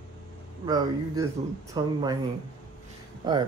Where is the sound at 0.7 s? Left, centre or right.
Centre.